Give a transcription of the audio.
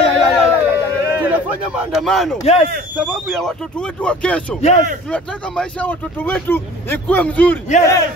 Tunafanya maandamano sababu ya watoto wetu wa kesho. Tunataka maisha ya watoto wetu ikuwe mzuri.